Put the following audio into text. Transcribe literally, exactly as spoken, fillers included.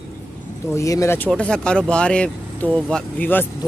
तो ये मेरा छोटा सा कारोबार है। तो व्यूअर्स।